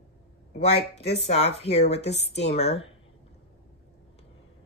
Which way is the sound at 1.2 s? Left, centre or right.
Left.